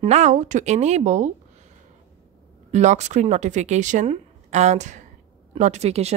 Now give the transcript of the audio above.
Now to enable lock screen notification and notification.